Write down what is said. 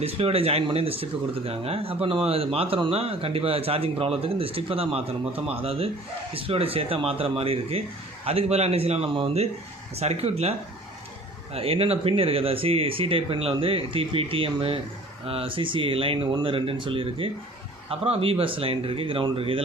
டிஸ்பிளேயோட join பண்ணி இந்த strip கொடுத்துருக்காங்க. அப்போ நம்ம இது மாற்றுறோம்னா கண்டிப்பாக சார்ஜிங் ப்ராப்ளத்துக்கு இந்த ஸ்ட்ரிப்பை தான் மாற்றணும் மொத்தமாக. அதாவது டிஸ்பிளேயோட சேர்த்தா மாற்றுற மாதிரி இருக்குது. அதுக்கு பதிலாக என்ன செய்யலாம், நம்ம வந்து சர்க்யூட்டில் என்னென்ன பின் இருக்குது, அதாவது சி டைப் பின்னில் வந்து DP, DM, CC line 1 2ன்னு சொல்லியிருக்கு. அப்புறம் we bus line இருக்குது, கிரவுண்ட் இருக்குது.